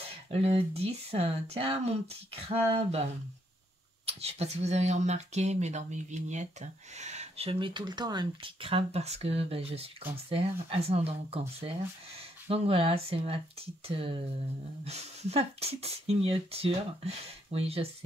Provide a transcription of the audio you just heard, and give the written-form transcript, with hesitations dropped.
Le 10, tiens, mon petit crabe. Je sais pas si vous avez remarqué, mais dans mes vignettes, je mets tout le temps un petit crabe parce que je suis cancer, ascendant cancer. Donc voilà, c'est ma petite signature. Oui, je sais.